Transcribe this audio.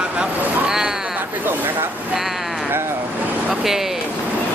ครับ อ่า บัสไปส่งนะครับ อ่า โอเค